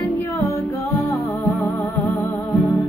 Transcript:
You're gone.